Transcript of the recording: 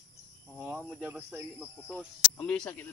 Oo, amo dya basta hindi maputos. Amo yung sakit.